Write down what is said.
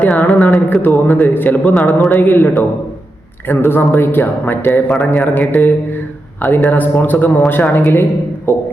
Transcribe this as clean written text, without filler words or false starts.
ആണെന്നാണ് എനിക്ക് തോന്നുന്നത്. ചിലപ്പോൾ നടന്നുകൂടായില്ല കേട്ടോ, എന്ത് സംഭവിക്കുക. മറ്റേ പടം ഇറങ്ങിയിട്ട് അതിന്റെ റെസ്പോൺസൊക്കെ മോശമാണെങ്കിൽ.